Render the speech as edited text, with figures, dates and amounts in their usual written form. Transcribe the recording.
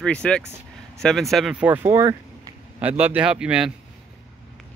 36-7744. I'd love to help you, man.